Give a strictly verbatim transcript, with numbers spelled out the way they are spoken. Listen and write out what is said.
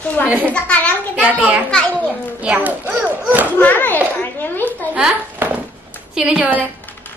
Sekarang kita mau Hati-hati ya. Buka ini. Ya. Gimana ya caranya nih tadi? Hah? Sini coba lihat.